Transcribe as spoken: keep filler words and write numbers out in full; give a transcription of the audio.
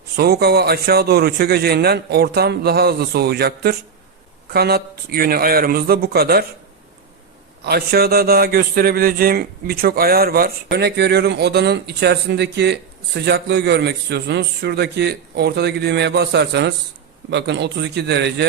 Soğuk hava aşağı doğru çökeceğinden ortam daha hızlı soğuyacaktır. Kanat yönü ayarımız da bu kadar. Aşağıda daha gösterebileceğim birçok ayar var. Örnek veriyorum, odanın içerisindeki sıcaklığı görmek istiyorsunuz. Şuradaki ortadaki düğmeye basarsanız bakın otuz iki derece.